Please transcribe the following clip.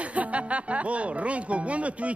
Vos, Ronco, ¿cuándo estuviste?